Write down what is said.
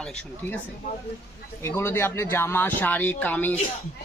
Collection, ঠিক আছে? এগুলো দিয়ে আপনি জামা, শাড়ি, কামিজ।